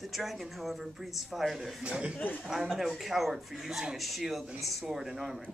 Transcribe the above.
The dragon, however, breathes fire, therefore. I am no coward for using a shield and sword and armor.